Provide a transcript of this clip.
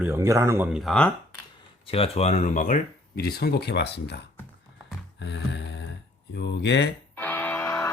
연결하는 겁니다. 제가 좋아하는 음악을 미리 선곡해 봤습니다. 요게.